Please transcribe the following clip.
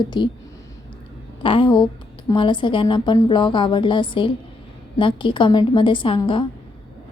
होती. I hope तुम्हाला सगळ्यांना पण ब्लॉग आवडला असेल. नक्की कमेंटमध्ये सांगा.